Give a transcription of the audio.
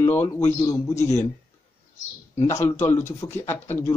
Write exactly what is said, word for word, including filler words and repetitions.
Lool way juróom bu jigéen, ndax lu toll ci fukki at ak juróom.